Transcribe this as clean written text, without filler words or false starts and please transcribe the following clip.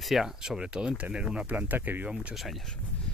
Sobre todo en tener una planta que viva muchos años.